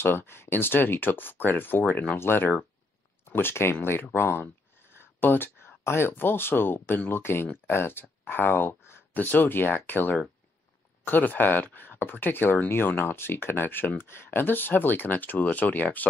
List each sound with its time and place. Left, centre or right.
0.0 s speech: left